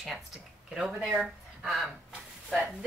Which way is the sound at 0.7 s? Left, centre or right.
Centre.